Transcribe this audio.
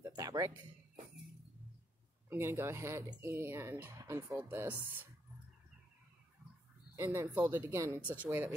The fabric. I'm going to go ahead and unfold this and then fold it again in such a way that we